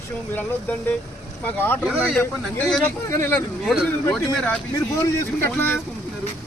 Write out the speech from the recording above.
మీరు వెళ్ళొద్దండి, మాకు ఆర్డర్ ఉందండి. ఏదో చెప్పండి, అంతే కదా. ఏదో చెప్పాలి కానీ ఇలా రోడ్డు మీద పెట్టి రోడ్డు మీద ఆపేసి మీరు ఫోన్ చేసుకుంటే ఎట్లా? చేసుకుంటున్నారు.